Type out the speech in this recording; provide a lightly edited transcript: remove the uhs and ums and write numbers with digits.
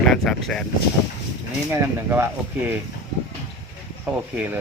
1,300,000 ทีนี้แม่น้ำหนึ่งก็ว่าโอเค เขาโอเคเลย